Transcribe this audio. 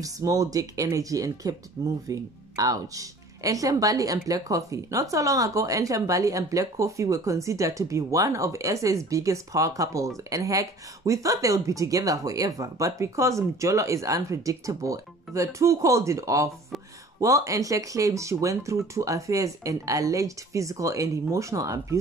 Small dick energy and kept it moving. Ouch. Enhle Mbali and Black Coffee. Not so long ago, Enhle Mbali and Black Coffee were considered to be one of SA's biggest power couples. And heck, we thought they would be together forever. But because Mjolo is unpredictable, the two called it off. Well, Enhle claims she went through two affairs and alleged physical and emotional abuse.